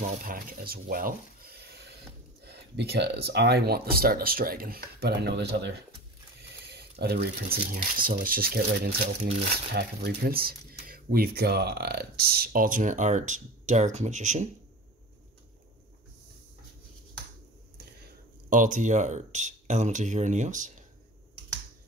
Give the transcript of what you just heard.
Small pack as well, because I want the Stardust Dragon, but I know there's other reprints in here. So let's just get right into opening this pack of reprints. We've got alternate art Dark Magician, Ulti art Elemental Hero Neos,